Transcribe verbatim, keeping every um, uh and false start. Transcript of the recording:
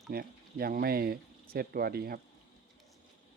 เนี่ยยังไม่เซตตัวดีครับ